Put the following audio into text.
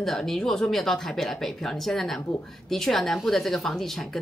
的，你如果说没有到台北来北漂，你现在在南部，的确啊，南部的这个房地产跟。